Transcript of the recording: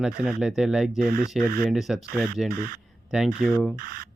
నచ్చినట్లయితే లైక్ చేయండి, షేర్ చేయండి, సబ్స్క్రైబ్ చేయండి. Thank you.